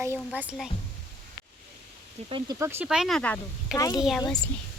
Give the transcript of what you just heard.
येऊन बसलाय. ते पण ते पक्षी पाय ना दादू. इकडे दिया बसली.